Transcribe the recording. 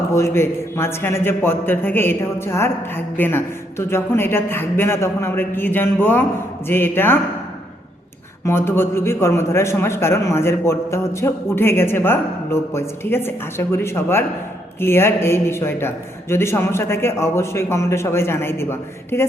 বসবে, মাঝখানে যে পদটা থাকে এটা হচ্ছে আর থাকবে না। তো যখন এটা থাকবে না তখন আমরা কি জানবো যে এটা মধ্যপদলোপী কর্মধারয় সমাস, কারণ মাঝের পদটা হচ্ছে উঠে গেছে বা লোপ পাইছে। ঠিক আছে, আশা করি সবার ক্লিয়ার এই বিষয়টা। যদি সমস্যা থাকে অবশ্যই কমেন্টে সবাই জানাই দিবা, ঠিক আছে।